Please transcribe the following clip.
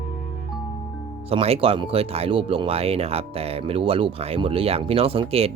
สมัยก่อนผมเคยถ่ายรูปลงไว้นะครับ แต่ไม่รู้ว่ารูปหายหมดหรือยังพี่น้องสังเกต